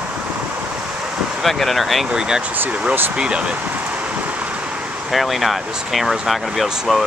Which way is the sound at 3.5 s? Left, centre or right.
Right.